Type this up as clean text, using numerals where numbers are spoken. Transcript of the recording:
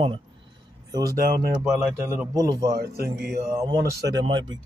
It was down there by like that little boulevard thingy. I want to say that might be